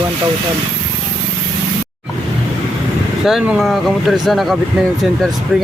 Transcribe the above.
1,000. So yan mga kamotorista, nakabit na yung center spring.